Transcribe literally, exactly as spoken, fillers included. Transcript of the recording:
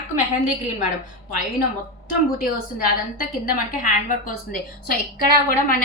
Mehndi green madam. పైన మొత్తం బూటీ వస్తుంది, అదంతా కింద మనకి హ్యాండ్ వర్క్ వస్తుంది. సో ఎక్కడా కూడా మన.